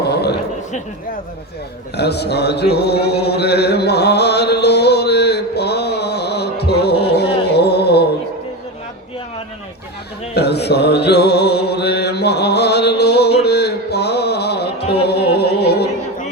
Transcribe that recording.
এসা জোরে মারলো রে পাথর, এসা জোরে মারলো রে পাথর।